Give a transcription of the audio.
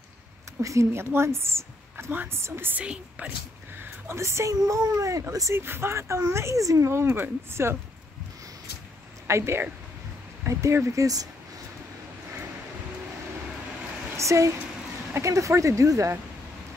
within me at once, on the same body, on the same moment, on the same fun, amazing moment. So I dare, because say I can't afford to do that.